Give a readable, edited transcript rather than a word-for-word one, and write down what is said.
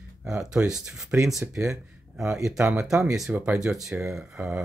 То есть, в принципе, и там, и там, если вы пойдете